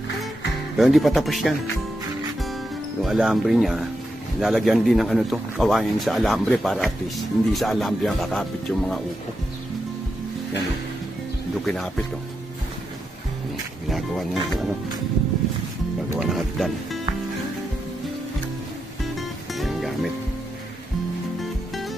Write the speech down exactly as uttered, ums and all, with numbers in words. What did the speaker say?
Pero hindi pa tapos yan. Yung alambre niya, lalagyan din ng ano to, kawayan sa alambre para at least hindi sa alambre ang kakapit yung mga upo. Yan o. Doon kinapit o. Ginagawa niya ng ano, gagawa ng hagdan. Yan ang gamit.